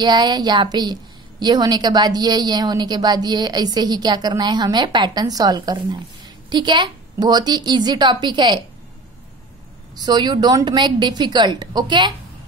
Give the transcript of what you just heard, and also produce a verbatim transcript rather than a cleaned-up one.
है, यहाँ पे ये होने के बाद ये, ये होने के बाद ये, ऐसे ही क्या करना है, हमें पैटर्न सॉल्व करना है। ठीक है, बहुत ही इजी टॉपिक है, so you don't make difficult, okay.